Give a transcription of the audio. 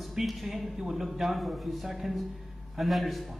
Speak to him, he would look down for a few seconds and then respond.